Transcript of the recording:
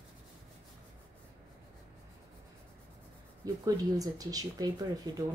You could use a tissue paper if you don't